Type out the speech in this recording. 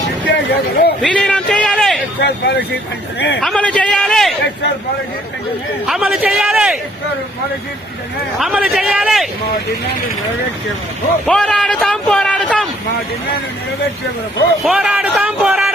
విద్యాశాఖలో విలీనం చేయాలి. ఎస్ఆర్ పాలసీ వెంటనే. అమలు చేయాలి. ఎస్ఆర్ పాలసీ వెంటనే. అమలు చేయాలి. ఎస్ఆర్ పాలసీ వెంటనే. అమలు చేయాలి. మా డిమాండ్ నెరవేర్చే వరకు. పోరాడుతాం, పోరాడుతాం. మా డిమాండ్ నెరవేర్చే వరకు. పోరాడుతాం, పోరాడుతాం.